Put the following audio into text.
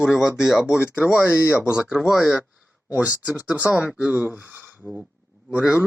Води, або відкриває її, або закриває. Ось, тим самим регулює.